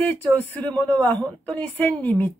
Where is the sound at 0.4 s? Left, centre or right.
Left.